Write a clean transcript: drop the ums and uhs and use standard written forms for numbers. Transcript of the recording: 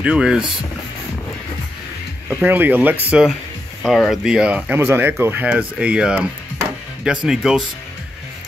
Do is apparently Alexa or the Amazon Echo has a Destiny Ghost.